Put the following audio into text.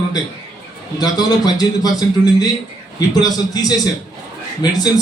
ఉంటాయి. గతంలో 18% ఉండింది, ఇప్పుడు అసలు తీసేశారు మెడిసిన్స్.